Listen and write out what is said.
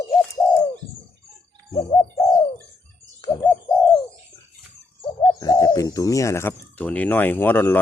น่าจะเป็นตัวเมียแหละครับ ตัวน้อยๆ หัวหล